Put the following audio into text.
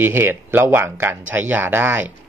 เหตุระหว่างการใช้ยาได้